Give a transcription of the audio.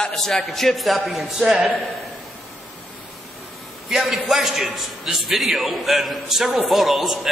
A sack of chips. That being said, if you have any questions, this video and several photos